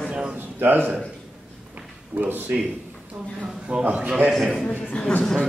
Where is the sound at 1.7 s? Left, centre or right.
Right.